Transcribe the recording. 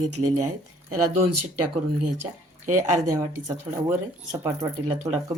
घेतलेले आहेत. याला 2 शिट्ट्या करून घ्यायच्या. हे अर्ध्या वाटीचा थोडा वर आहे, सपाट वाटीला थोडा कमी.